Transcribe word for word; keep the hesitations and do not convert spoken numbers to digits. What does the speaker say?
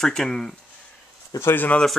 Freaking, it plays another.